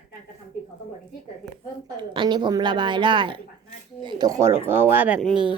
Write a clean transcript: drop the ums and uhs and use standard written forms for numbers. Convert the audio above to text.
การกระทำผิดของตำรวจในที่เกิดเหตุเพิ่มเติม อันนี้ผมระบายได้ ปฏิบัติหน้าที่ ทุกคนก็ว่าแบบนี้